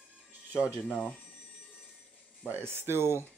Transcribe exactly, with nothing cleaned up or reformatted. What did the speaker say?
It's charging now, but it's still